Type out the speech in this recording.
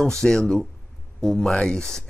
Não sendo o mais